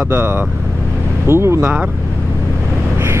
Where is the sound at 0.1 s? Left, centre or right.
Right.